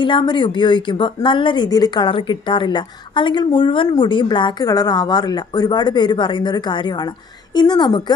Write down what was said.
നീലാംബരി ഉപയോഗിക്കുമ്പോൾ നല്ല രീതിയിൽ കളർ കിട്ടാറില്ല, അല്ലെങ്കിൽ മുഴുവൻ മുടിയും ബ്ലാക്ക് കളർ ആവാറില്ല. ഒരുപാട് പേര് പറയുന്നൊരു കാര്യമാണ്. ഇന്ന് നമുക്ക്